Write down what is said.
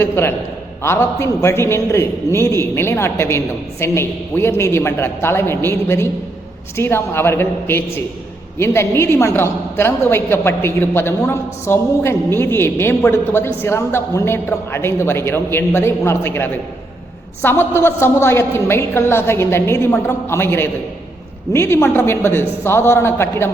திருக்குறள்: அறத்தின் வழி நின்று நீதி நிலைநாட்ட வேண்டும். சென்னை உயர்நீதிமன்ற தலைமை நீதிபதி ஸ்ரீராம் அவர்கள் பேச்சு. இந்த நீதிமன்றம் திறந்து வைக்கப்பட்டு இருப்பதன் மூலம் சமூக நீதியை மேம்படுத்துவதில் சிறந்த முன்னேற்றம் அடைந்து வருகிறோம் என்பதை உணர்த்துகிறது. சமத்துவ சமுதாயத்தின் மைல்கல்லாக இந்த நீதிமன்றம் அமைகிறது. நீதிமன்றம் என்பது சாதாரண கட்டிடம்.